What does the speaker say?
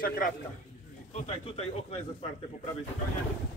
Kratka. Tutaj okno jest otwarte po prawej stronie.